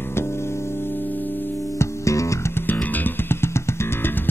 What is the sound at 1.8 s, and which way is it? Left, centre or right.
Music, left.